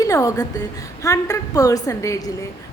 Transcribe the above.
ഈ ലോകത്ത് 100%-ൽ.